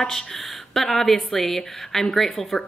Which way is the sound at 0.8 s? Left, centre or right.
Centre.